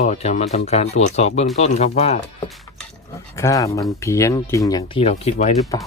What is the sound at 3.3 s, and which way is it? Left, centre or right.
Speech, centre.